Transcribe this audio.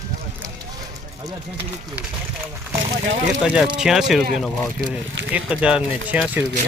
1086 રૂપિયાનો ભાવ થયો છે. 1086 રૂપિયા.